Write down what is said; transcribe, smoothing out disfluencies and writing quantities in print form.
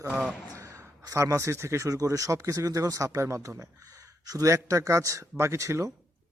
Pharmacy থেকে শুরু করে সব কিছু কিন্তু এখন সাপ্লাইয়ের মাধ্যমে। শুধু একটা কাজ বাকি ছিল।